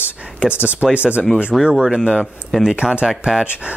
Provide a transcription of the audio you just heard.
gets displaced as it moves rearward in the contact patch.